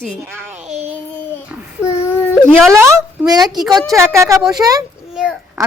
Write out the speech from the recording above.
কি হলো, তুমি এখানে কি করছো একা একা বসে?